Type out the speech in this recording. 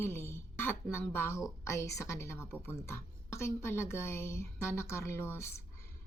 Lahat ng baho ay sa kanila mapupunta. Aking palagay, sana Carlos,